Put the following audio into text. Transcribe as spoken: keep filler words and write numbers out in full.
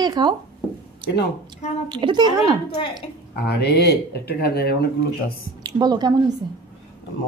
খাও। নাও। এটা থেকে খাও না। আরে একটা খাবে, অনেকগুলো তাস। বলো কেমন হয়েছে?